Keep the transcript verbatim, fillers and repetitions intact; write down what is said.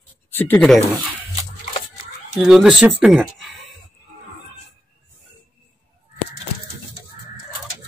சிக்கு கிடையாதுங்க. இது வந்து ஷிஃப்ட்டுங்க.